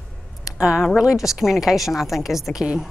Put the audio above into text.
Really just communication, I think, is the key.